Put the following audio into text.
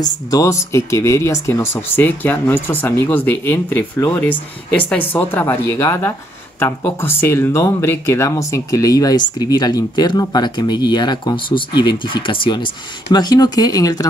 Dos echeverias que nos obsequia nuestros amigos de Entre Flores. Esta es otra variegada. Tampoco sé el nombre, quedamos en que le iba a escribir al interno para que me guiara con sus identificaciones. Imagino que en el